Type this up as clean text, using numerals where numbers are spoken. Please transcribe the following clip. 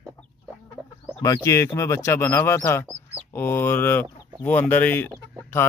बाकी एक में बच्चा बना हुआ था और वो अंदर ही।